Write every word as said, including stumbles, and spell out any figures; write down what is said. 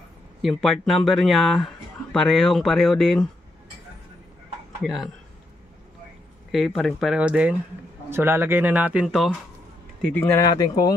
Yung part number niya, parehong pareho din. Yan. Okay, parehong pareho din. So lalagay na natin to. Titingnan na natin kung